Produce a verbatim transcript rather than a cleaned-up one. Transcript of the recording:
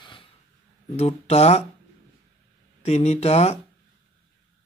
দুটা, তিনিটা।